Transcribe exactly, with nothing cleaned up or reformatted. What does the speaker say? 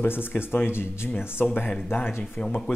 Essas questões de dimensão da realidade, enfim, é uma coisa.